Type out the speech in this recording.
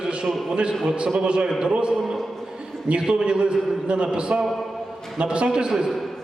Що вони от себе вважають дорослими, ніхто мені лист не написав. Написав хтось лист?